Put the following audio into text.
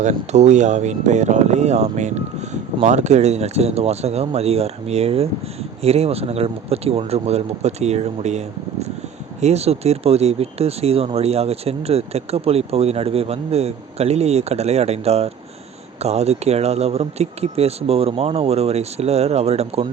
மகன், தூய ஆவியின் பெயராலே ஆமேன். மார்க்கு எழுதிய நற்செய்தி வாசகம், அதிகாரம் 7, இறை வசனங்கள் 31 முதல் 37 முடிய. இயேசு தீர்ப்பகுதியை விட்டு சீதோன் வழியாகச் சென்று தெக்கப்போலி பகுதி நடுவே வந்து கலிலேய கடலை அடைந்தார். காது கேளாதவரும் திக்கி பேசுபவருமான ஒருவரை சிலர் அவரிடம் கொண்டு